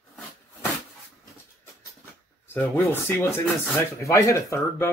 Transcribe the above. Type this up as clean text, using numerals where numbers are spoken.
So we will see what's in this next one. If I hit a third bow,